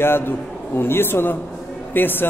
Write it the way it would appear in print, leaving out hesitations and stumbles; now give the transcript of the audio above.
Uníssono, pensando.